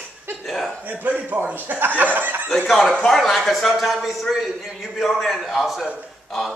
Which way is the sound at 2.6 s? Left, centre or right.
Centre.